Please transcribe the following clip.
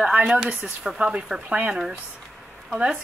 I know this is probably for planners. Oh, that's